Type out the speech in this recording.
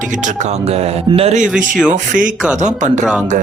இருக்காங்க. நிறைய விஷயம் ஃபேக்கா தான் பண்றாங்க.